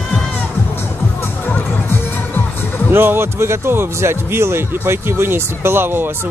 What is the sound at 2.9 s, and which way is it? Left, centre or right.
Speech, right.